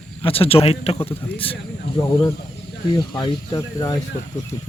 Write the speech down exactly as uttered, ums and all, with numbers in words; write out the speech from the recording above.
আচ্ছা, হাইটটা কত থাকছে? জগদ্ধাত্রীর হাইটটা প্রায় সত্তর ফিট।